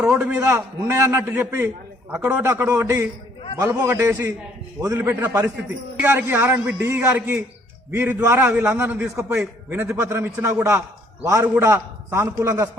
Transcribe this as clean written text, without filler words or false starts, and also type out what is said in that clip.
Road మీద ఉన్నాయన్నట్టు చెప్పి అక్కడోటి అక్కడోటి bulb ఒకటి వేసి వదిలిపెట్టిన పరిస్థితి. గారికి R&B DE గారికి వీరి ద్వారా వీళ్ళందరినీ తీసుకుపోయి వినతి పత్రం ఇచ్చినా కూడా వారు కూడా సానుకూలంగా.